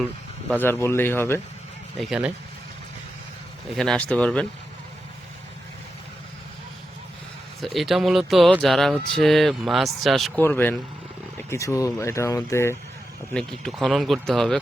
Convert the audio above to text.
বাজার বললেই হবে, এখানে এখানে আসতে পারবেন। তো এটা মূলত যারা হচ্ছে মাছ চাষ করবেন, কিছু এটার মধ্যে আপনি কি একটু খনন করতে হবে।